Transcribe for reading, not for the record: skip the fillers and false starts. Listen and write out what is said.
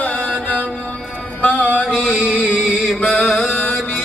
مع إيماني.